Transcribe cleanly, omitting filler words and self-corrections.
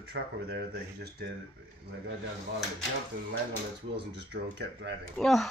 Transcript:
Truck over there that he just did, when I got down to the bottom, it jumped and landed on its wheels and just drove, kept driving. Oh.